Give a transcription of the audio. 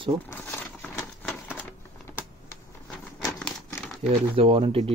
So here is the warranty.